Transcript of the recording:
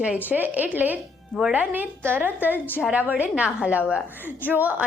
જાય છે, એટલે વડાને તરત જ ઝારા વડે ના હલાવવા. જો.